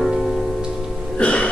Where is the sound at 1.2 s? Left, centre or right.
Left.